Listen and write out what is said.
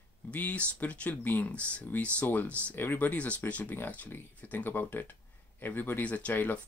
We spiritual beings, we souls, everybody is a spiritual being actually, if you think about it. Everybody is a child of